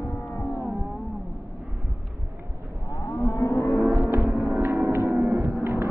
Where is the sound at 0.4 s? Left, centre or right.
Left.